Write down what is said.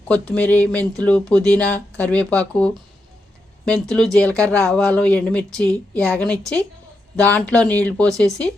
కొత్తిమీర, మెంతులు, పుదీనా, కరివేపాకు, మెంతులు, జీలకర్ర, ఆవాలు, ఎండుమిర్చి ఏగనిచ్చి దాంట్లో నీళ్ళు పోసేసి.